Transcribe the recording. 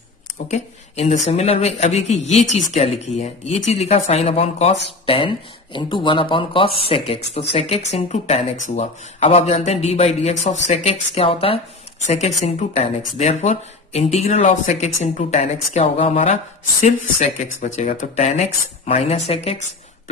Okay, in the similar way, अब देखिए ये चीज क्या लिखी है, ये चीज लिखा sine upon cos tan into 1 upon cos sec x, तो sec x into tan x हुआ। अब आप जानते हैं d by d x of sec x क्या होता है, sec x into tan x. Therefore integral of sec x into tan x क्या होगा हमारा, सिर्फ sec x बचेगा, तो tan x minus sec x।